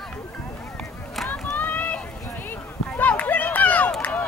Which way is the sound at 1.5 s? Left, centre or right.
Left.